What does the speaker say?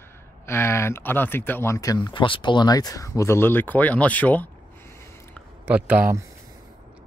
And I don't think that one can cross-pollinate with a lilikoi. I'm not sure. But